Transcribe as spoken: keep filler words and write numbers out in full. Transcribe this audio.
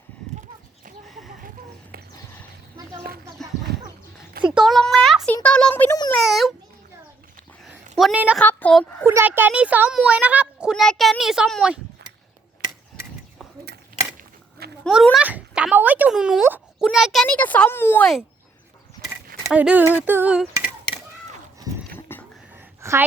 มันจะวางกับดักไว้ สิงโตลงแล้ว สิงโตลงไปนู่นแล้ว วันนี้นะครับ ผมคุณยายแกนี่ซ้อมมวยนะครับ คุณยายแกนี่ซ้อมมวย มาดูนะจำเอาไว้เจ้าหนูหนูๆคุณยายแกนี่จะซ้อมมวย ไปดื้อตื้อ ใคร